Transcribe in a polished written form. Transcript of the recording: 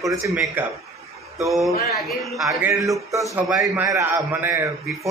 করেছি মেকআপ। তো আগের লুক তো সবাই মায়ের মানে বিফোর।